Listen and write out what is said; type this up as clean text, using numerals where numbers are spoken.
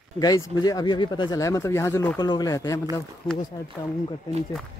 Guys मुझे अभी अभी पता चला है, मतलब यहाँ जो लोकल लोग रहते हैं, मतलब वो शायद काम वाम करते हैं नीचे।